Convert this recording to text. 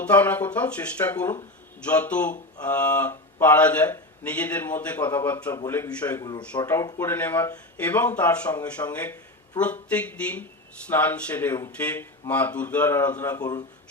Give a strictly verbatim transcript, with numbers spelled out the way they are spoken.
কোথাও না কোথাও চেষ্টা করুন যত পারা যায় নিজেদের মধ্যে কথাবার্তা বলে বিষয়গুলো সর্ট আউট করে নেওয়ার, এবং তার সঙ্গে সঙ্গে প্রত্যেক দিন স্নান সেরে উঠে মা দুর্গার আরাধনা করুন।